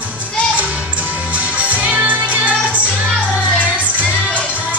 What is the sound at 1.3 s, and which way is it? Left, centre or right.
Music, right.